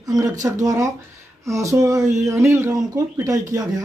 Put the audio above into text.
अंगरक्षक द्वारा अनिल राम को पिटाई किया गया।